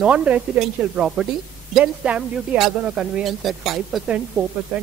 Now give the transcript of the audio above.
Non-residential property, then stamp duty as on a conveyance at 5%, 4%.